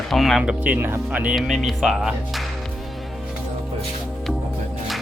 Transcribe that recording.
ห้องน้ำกับจินนะครับ อันนี้ไม่มีฝา เปิด